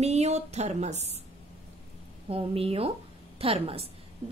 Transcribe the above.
Homeothermous. Homeothermous.